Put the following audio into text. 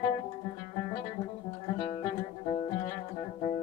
(no speech)